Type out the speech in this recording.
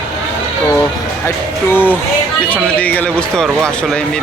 তো একটু পেছনের দিকে গেলে বুঝতে পারবো আসলে এমবি।